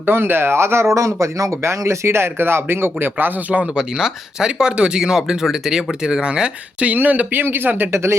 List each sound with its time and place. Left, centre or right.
0.0 s speech: right
3.8 s speech: centre
6.8 s speech: right